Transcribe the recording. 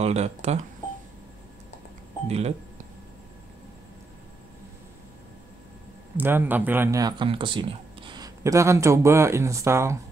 Data, delete, dan tampilannya akan ke sini. Kita akan coba install.